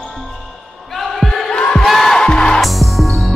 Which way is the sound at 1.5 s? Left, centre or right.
Centre.